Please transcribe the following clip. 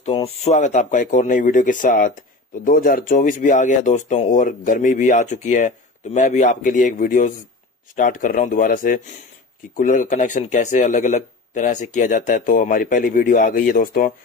तो स्वागत आपका एक और नई वीडियो के साथ। तो 2024 भी आ गया दोस्तों और गर्मी भी आ चुकी है। तो मैं भी आपके लिए एक वीडियो स्टार्ट कर रहा हूं दोबारा से कि कूलर का कनेक्शन कैसे अलग अलग तरह से किया जाता है। तो हमारी पहली वीडियो आ गई है दोस्तों।